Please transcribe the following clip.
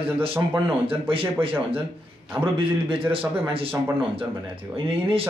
जनता सम्पन्न हुन्छन्, पैसै पैसा हुन्छन्, हाम्रो बिजुली बेचेर सबै मान्छे सम्पन्न हुन्छन् भनेको थियो। यिनै।